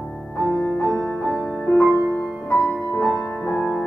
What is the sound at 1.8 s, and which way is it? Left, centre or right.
Music, right.